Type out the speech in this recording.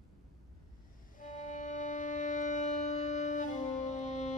(no speech)